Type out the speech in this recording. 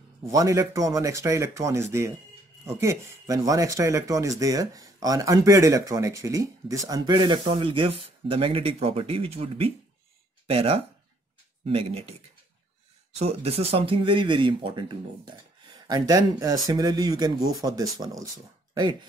One electron, one extra electron is there. Okay, when one extra electron is there, an unpaired electron actually, this unpaired electron will give the magnetic property which would be paramagnetic. So this is something very, very important to note that. And then similarly, you can go for this one also, right?